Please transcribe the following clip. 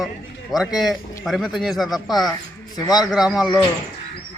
వరకే పరిమితం చేశారు తప్ప శివారు గ్రామాల్లో.